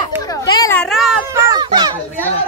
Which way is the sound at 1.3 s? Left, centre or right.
Centre.